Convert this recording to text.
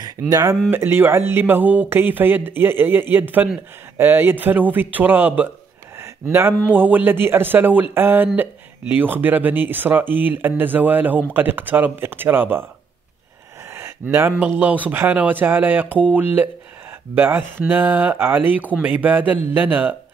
نعم، ليعلمه كيف يدفنه في التراب. نعم، وهو الذي أرسله الآن ليخبر بني إسرائيل أن زوالهم قد اقترب اقترابا. نعم، الله سبحانه وتعالى يقول: بعثنا عليكم عبادا لنا.